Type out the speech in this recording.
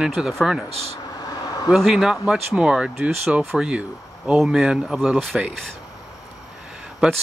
Into the furnace, will he not much more do so for you, O men of little faith? But